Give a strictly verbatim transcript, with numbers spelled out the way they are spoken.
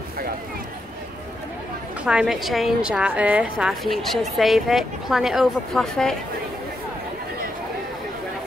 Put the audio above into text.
Climate change, our earth, our future, save it. Planet over profit.